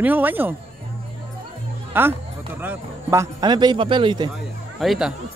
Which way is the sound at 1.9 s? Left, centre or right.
Centre.